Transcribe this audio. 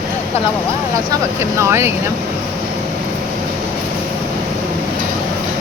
แต่เราบอกว่าเราชอบแบบเค็มน้อยอะไรอย่างเงี้ยนะ